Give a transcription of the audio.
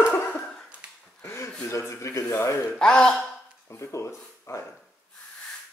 Deja ți-e frică de aer? A! Am trecut. Aer.